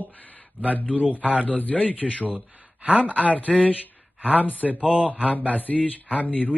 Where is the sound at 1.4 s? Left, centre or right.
Left.